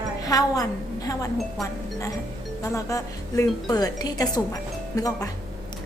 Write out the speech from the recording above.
5 วัน 5 วัน 6 วันนะคะแล้วเราก็ลืมเปิดที่จะสุ่มอะนึกออกปะ?